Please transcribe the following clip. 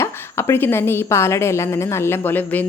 അപ്പോഴേക്കും തന്നെ ഈ പാലടയെല്ലാം തന്നെ നല്ലപോലെ.